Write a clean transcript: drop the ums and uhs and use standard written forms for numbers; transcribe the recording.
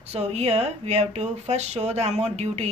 So here we have to first show the amount due to